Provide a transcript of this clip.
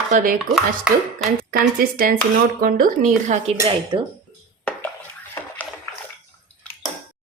ಬೇಕು ಅಷ್ಟು ಕನ್ಸಿಸ್ಟೆನ್ಸಿ ನೋಡಿಕೊಂಡು ನೀರು ಹಾಕಿದರೆ ಆಯಿತು.